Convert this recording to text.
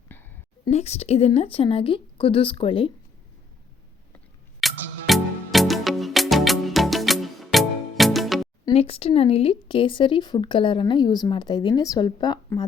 Next ಇದನ್ನು ಚೆನ್ನಾಗಿ ಕುದಿಸ್ಕೊಳ್ಳಿ. Next ನಾನಿಲ್ಲಿ ಕೇಸರಿ ಫುಡ್ ಕಲರನ್ನು ಯೂಸ್ ಮಾಡ್ತಾಯಿದ್ದೀನಿ, ಸ್ವಲ್ಪ.